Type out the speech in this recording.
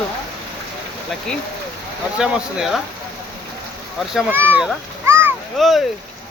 Lucky, వర్షం వస్తుంది కదా, వర్షం వస్తుంది కదా. ఓయ్.